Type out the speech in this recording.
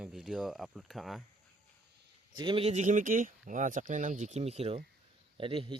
Video upload ka·a. Jikimiki, jikimiki. Ua achakni nam jikimiki ro. Edi.